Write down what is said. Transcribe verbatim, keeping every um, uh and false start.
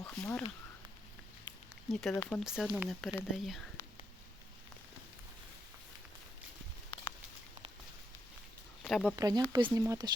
Хмара. Ні, телефон все одно не передає. Треба прання познімати.